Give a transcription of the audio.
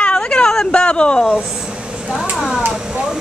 Look at all them bubbles. Stop.